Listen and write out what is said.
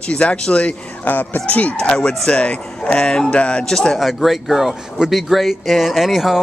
She's actually petite, I would say, and just a great girl. Would be great in any home.